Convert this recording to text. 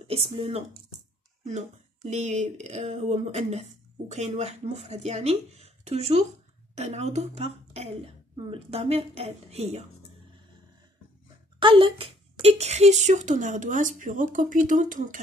اسم le nom، nom اللي هو مؤنث وكاين واحد مفرد، يعني toujours نعوضوه par elle، ضمير elle هي. قالك écris sur ton ardoise puis recopie dans ton.